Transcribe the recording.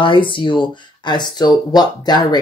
Advise you as to what direction.